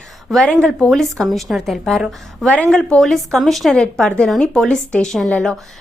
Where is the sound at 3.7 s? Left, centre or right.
Centre.